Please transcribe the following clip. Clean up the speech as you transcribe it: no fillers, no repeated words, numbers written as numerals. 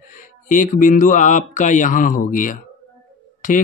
एक बिंदु आपका यहाँ हो गया, ठीक।